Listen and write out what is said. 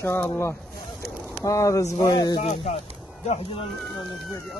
شاء الله. هذا زبيدي.